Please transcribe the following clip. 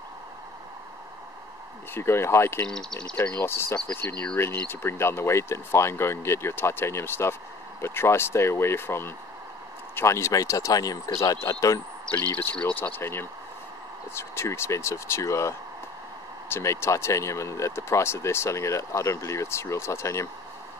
If you're going hiking and you're carrying lots of stuff with you and you really need to bring down the weight, then fine, go and get your titanium stuff. But try stay away from Chinese made titanium, because I don't believe it's real titanium. It's too expensive to make titanium, and at the price that they're selling it at, I don't believe it's real titanium.